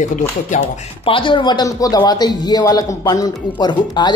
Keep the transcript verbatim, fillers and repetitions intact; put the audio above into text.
देखो दोस्तों क्या होगा, पांचवें बटन को दबाते ही ये वाला कंपार्टमेंट ऊपर हो आ।